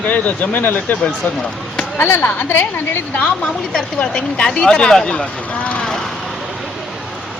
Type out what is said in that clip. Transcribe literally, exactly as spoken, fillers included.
ಇದು ಜಮೀನಲ್ಲಿಟ್ಟೆ ಬೆಳೆಸೋದು ಮೇಡಮ್. ಅಲ್ಲಲ್ಲ, ಅಂದ್ರೆ ನಾನು ಹೇಳಿದ್ದು ನಾವು ಮಾಮೂಲಿ ತರ್ತೀವಲ್ಲ ತೆಂಗಿನಕಾಯಿ, ಅದು ಈ ಥರ ಆಗಲ್ಲ. ಅದಿಲ್ಲ, ಅದಿಲ್ಲ, ಅದಿಲ್ಲ. ಹಾ.